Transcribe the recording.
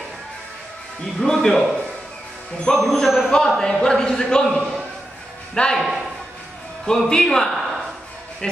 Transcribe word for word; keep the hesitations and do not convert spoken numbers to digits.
Il gluteo un po' brucia per forza, hai ancora dieci secondi. Dai, continua.